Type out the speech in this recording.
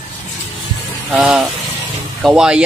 Kawayan.